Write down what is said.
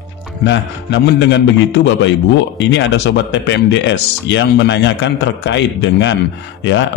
Nah, namun dengan begitu Bapak Ibu, ini ada sobat TPMDS yang menanyakan terkait dengan ya